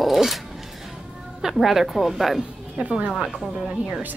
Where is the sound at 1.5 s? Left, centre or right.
Centre.